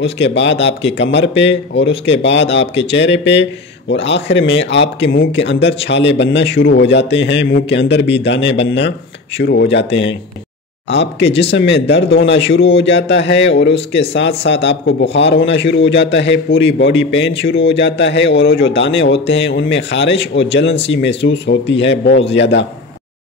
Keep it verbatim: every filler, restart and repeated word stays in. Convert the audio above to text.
उसके बाद आपके कमर पे और उसके बाद आपके चेहरे पे और आखिर में आपके मुंह के अंदर छाले बनना शुरू हो जाते हैं, मुंह के अंदर भी दाने बनना शुरू हो जाते हैं। आपके जिस्म में दर्द होना शुरू हो जाता है और उसके साथ साथ आपको बुखार होना शुरू हो जाता है, पूरी बॉडी पेन शुरू हो जाता है और वो जो दाने होते हैं उनमें खारिश और जलन सी महसूस होती है बहुत ज़्यादा।